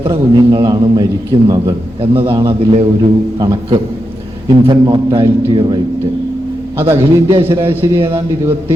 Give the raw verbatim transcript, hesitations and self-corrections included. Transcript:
എത്ര കുഞ്ഞുങ്ങളാണ് മരിക്കുന്നത് എന്നതാണ് അതിലെ ഒരു കണക്ക്, infant mortality rate. അത് അഖിലേന്ത്യാ ശരാശരി ഏതാണ്ട് ഇരുപത്തി.